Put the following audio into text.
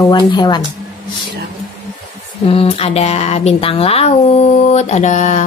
Hewan-hewan. Ada bintang laut, ada.